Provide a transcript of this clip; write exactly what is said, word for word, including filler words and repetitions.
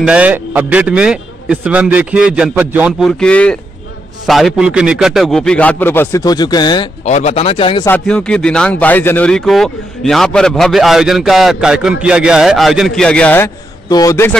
नए अपडेट में इस समय हम देखिए जनपद जौनपुर के शाही पुल के निकट गोपी घाट पर उपस्थित हो चुके हैं और बताना चाहेंगे साथियों कि दिनांक बाईस जनवरी को यहां पर भव्य आयोजन का कार्यक्रम किया गया है, आयोजन किया गया है। तो देख सकते।